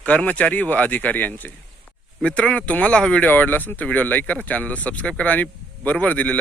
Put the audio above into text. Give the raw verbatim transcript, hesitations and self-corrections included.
कर्मचारी व अधिकारी यांचे. मित्रांनो, तुम्हाला हा व्हिडिओ आवडला असेल तर व्हिडिओ लाईक करा, चॅनलला सबस्क्राईब करा आणि बरोबर दिलेल्या.